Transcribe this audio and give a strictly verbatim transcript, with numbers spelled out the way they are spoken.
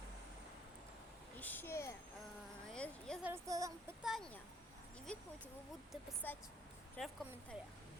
І ще е, я, я зараз задам питання, і відповідь ви будете писати вже в коментарях.